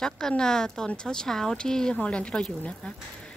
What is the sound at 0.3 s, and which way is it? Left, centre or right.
Speech, centre.